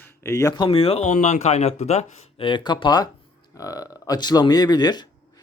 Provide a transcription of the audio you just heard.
Yapamıyor. Ondan kaynaklı da kapağı açılamayabilir.